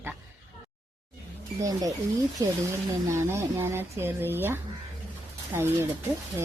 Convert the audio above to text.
ഇതേണ്ട ഈ ചെടിയിൽ നിന്നാണ് ഞാൻ ആ ചെറിയ തൈയെടുത്ത്.